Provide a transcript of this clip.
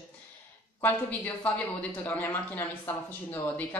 Qualche video fa vi avevo detto che la mia macchina mi stava facendo dei